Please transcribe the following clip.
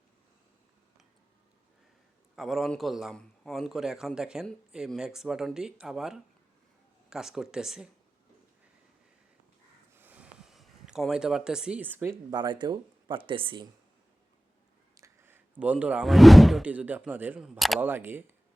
আবার অন করলাম। অন করে এখন দেখেন এই ম্যাক্স বাটনটি আবার কাজ করতেছে, কমাইতে পারতেছি, স্পিড বাড়াইতেও পারতেছি। বন্ধুরা, আমার এই ভিডিওটি যদি আপনাদের ভালো লাগে।